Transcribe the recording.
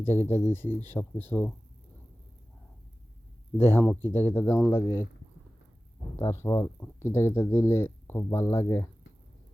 কিতা কিতা দিছি সব কিছু দেখামো, কিতা কিতা তেমন লাগে, তারপর কিতা কিতা দিলে খুব ভাল লাগে।